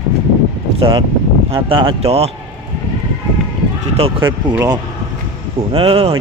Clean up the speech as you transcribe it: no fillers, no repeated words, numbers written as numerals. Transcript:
Txawm has tas cov tsis tau kheev pum los pum na.